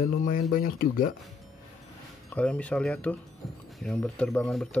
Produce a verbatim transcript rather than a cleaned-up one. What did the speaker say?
Dan lumayan banyak juga. Kalian bisa lihat tuh yang berterbangan berterbangan.